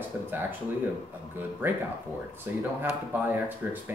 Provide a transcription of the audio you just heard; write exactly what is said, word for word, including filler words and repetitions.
But it's actually a, a good breakout board. So you don't have to buy extra expansion.